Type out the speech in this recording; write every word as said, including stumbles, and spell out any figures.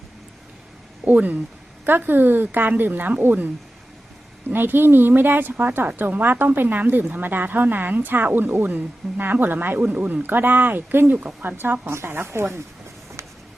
อุ่น ก็คือการดื่มน้ำอุ่น ในที่นี้ไม่ได้เฉพาะเจาะจงว่าต้องเป็นน้ำดื่มธรรมดาเท่านั้น ชาอุ่นๆ น้ำผลไม้อุ่นๆ ก็ได้ขึ้นอยู่กับความชอบของแต่ละคน